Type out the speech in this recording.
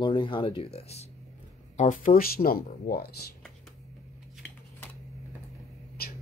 Learning how to do this. Our first number was